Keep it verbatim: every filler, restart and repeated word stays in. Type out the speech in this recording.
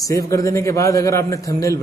Save कर देने के बाद अगर आपने थंबनेल।